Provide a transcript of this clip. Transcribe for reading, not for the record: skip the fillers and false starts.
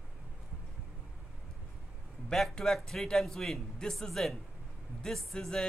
Back to back 3 times win this season. This season.